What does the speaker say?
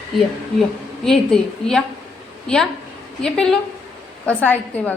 ये ये ये इथे ये, या या ये पिल्लू. कसं ऐकते बघा.